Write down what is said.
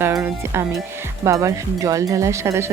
কারণ হচ্ছে আমি বাবার জল ঢালার সাথে সাথে।